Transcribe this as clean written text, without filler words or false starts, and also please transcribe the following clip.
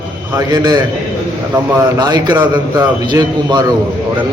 ಹಾಗೆಯೇ ನಮ್ಮ ನಾಯಕರಾದಂಥ ವಿಜಯ್ ಕುಮಾರ್ ಅವರು, ಅವರೆಲ್ಲ.